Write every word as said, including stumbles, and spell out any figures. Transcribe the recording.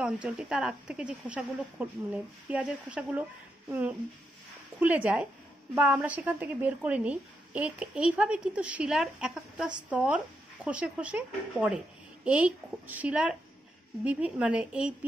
অঞ্চলটি, তার আগ থেকে যে খোসাগুলো মানে পেঁয়াজের খোসাগুলো খুলে যায় বা আমরা সেখান থেকে বের করে নিই, এইভাবে কিন্তু শিলার এক একটা স্তর খসে খসে পড়ে। এই শিলার বিভিন্ন মানে এই।